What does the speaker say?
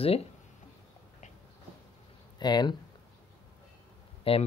N M.